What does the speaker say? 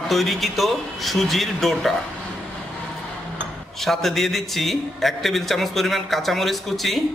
তৈরিকৃত সুজির ডোটা। সাথে দিয়ে দিচ্ছি 1 টেবিল চামচ পরিমাণ কাঁচামরিচ কুচি।